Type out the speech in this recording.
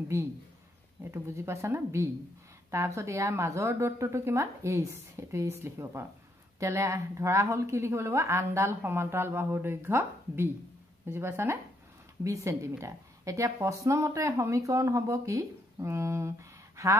B. এইটো বুজি পাইছানে? বি। তাৰপিছত ইয়াৰ মাজৰ দূৰত্বটো কিমান? এইচ। এইটো এইচ লিখিব পাৰোঁ। তেতিয়াহ'লে ধৰা হ'ল কি লিখিব লাগিব? আনডাল সমান্তৰাল বাহুৰ দৈৰ্ঘ্য বি। বুজি পাইছানে? B centimetre. এতিয়া প্ৰশ্নমতে সমীকৰণ হ'ব কি? হাফ।